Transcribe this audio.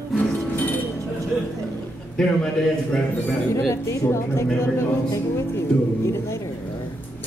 You know, my dad's griping about You don't have to eat it all. Take a little short-term memory loss. bit, take it with you. Eat it later.